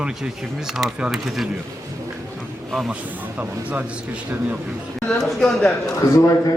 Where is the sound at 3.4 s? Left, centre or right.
Centre.